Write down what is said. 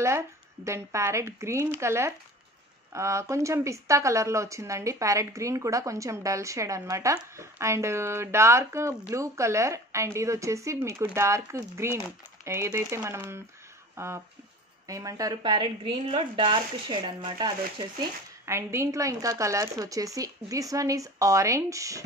Colour, then parrot green colour, కొంచెం పిస్తా కలర్లో వచ్చిందండి. ప్యారెట్ గ్రీన్ కూడా కొంచెం డల్ షేడ్ అనమాట. And dark blue colour, and ఇది వచ్చేసి మీకు డార్క్ గ్రీన్, ఏదైతే మనం ఏమంటారు ప్యారెట్ గ్రీన్లో డార్క్ షేడ్ అనమాట అది వచ్చేసి. అండ్ దీంట్లో ఇంకా కలర్స్ వచ్చేసి this one is orange.